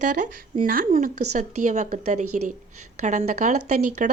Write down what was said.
தர நான் உனக்கு சத்திய வாக்கு தருகிறேன். கடந்த காலத்தை நீ.